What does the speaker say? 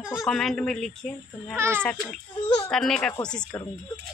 को कमेंट में लिखिए तो मैं वैसा करने का कोशिश करूँगी।